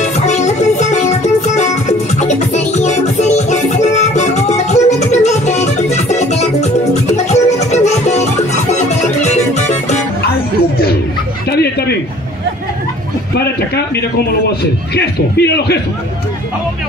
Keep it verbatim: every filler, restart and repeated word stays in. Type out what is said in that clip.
Lo pensaba, lo pensaba. Ay, ¿qué pasaría? ¿Cómo sería si se la daba? Porque el hombre te promete hasta que te la... Porque el hombre te promete hasta que te la... Está bien, está bien. Párate acá, mira cómo lo voy a hacer. Gesto, mira los gestos.